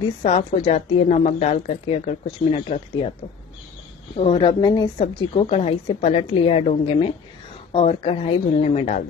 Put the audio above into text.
साफ हो जाती है नमक डाल करके अगर कुछ मिनट रख दिया तो। और अब मैंने इस सब्जी को कढ़ाई से पलट लिया है डोंगे में और कढ़ाई धुलने में डाल।